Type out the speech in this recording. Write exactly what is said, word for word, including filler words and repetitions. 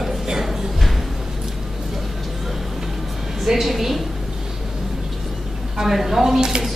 zece mii. Avem nouă mii cinci sute.